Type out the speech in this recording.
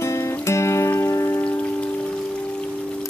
(no speech)